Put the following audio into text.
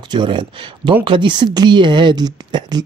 Facteur هذا. Donc غادي يسد ليا هاد.